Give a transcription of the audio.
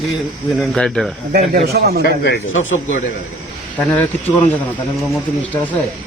গাড়ি ড্রাইভার। গাড়ি ড্রাইভার সব আমার গাড়ি। সব গাড়ি ড্রাইভার। তাহলে কিচ্ছু করার যেত না, তাহলে মধ্যে মিনিস্টার আছে।